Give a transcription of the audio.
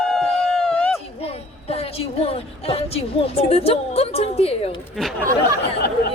근데 조금 창피해요.